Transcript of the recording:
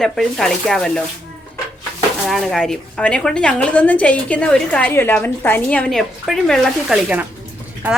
എപ്പോഴും കളിക്കാമല്ലോ, അതാണ് കാര്യം. അവനെ കൊണ്ട് ഞങ്ങളിതൊന്നും ചെയ്യിക്കുന്ന ഒരു കാര്യമല്ല. അവൻ തനിയെ അവൻ എപ്പോഴും വെള്ളത്തിൽ കളിക്കണം.